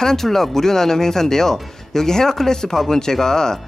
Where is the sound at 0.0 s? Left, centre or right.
Centre.